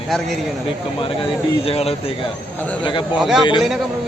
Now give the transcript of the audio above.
ഇറങ്ങിയിരിക്കുന്നത്. ഫ്രീക്കന്മാരൊക്കെ DJ കടത്തേക്കാ. ഇവരൊക്കെ ബോംബെയിലും.